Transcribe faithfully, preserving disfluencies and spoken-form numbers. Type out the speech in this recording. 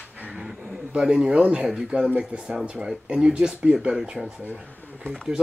But in your own head, you've got to make the sounds right, and you just be a better translator. Okay, there's.